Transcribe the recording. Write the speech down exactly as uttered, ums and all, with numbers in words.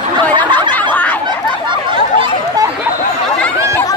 Người đã ra ngoài.